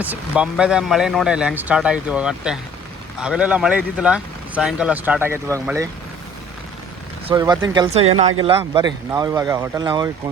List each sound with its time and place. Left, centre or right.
0.0 s speech: centre
7.3 s speech: centre